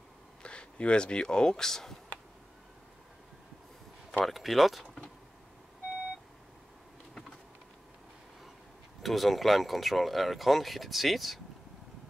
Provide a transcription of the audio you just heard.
USB aux, Park Pilot, 2-zone climate control, aircon, heated seats.